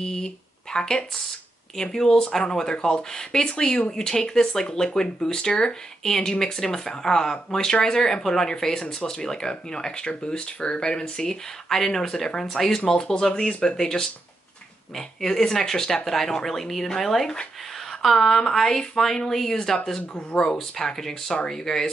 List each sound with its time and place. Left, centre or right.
0.0 s speech: centre
20.2 s speech: left